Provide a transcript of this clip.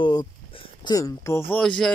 Tym powozie.